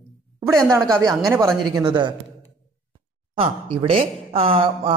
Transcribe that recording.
ഇവിടെ എന്താണ് കവി അങ്ങനെ പറഞ്ഞിരിക്കുന്നത്? ഇവിടെ.